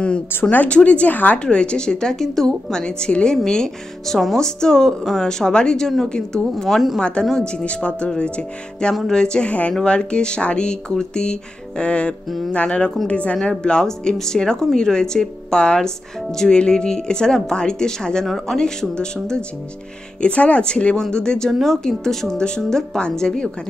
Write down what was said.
সোনারঝুরি যে হাট রয়েছে সেটা কিন্তু মানে ছেলে মেয়ে সমস্ত সবারই জন্য কিন্তু মন মাতানো জিনিসপত্র রয়েছে। যেমন রয়েছে হ্যান্ডওয়ার্কের শাড়ি, কুর্তি, নানা রকম ডিজাইনার ব্লাউজ, সেরকমই রয়েছে পার্স, জুয়েলারি, এছাড়া বাড়িতে সাজানোর অনেক সুন্দর সুন্দর জিনিস। এছাড়া ছেলে বন্ধুদের জন্যও কিন্তু সুন্দর সুন্দর পাঞ্জাবি ওখানে।